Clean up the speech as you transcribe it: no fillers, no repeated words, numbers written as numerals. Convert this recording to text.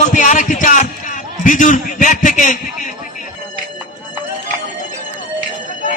বলতে আরেকটি চার বিজুর ব্যাট থেকে।